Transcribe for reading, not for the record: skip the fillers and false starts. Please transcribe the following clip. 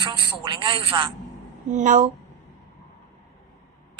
From falling over. No.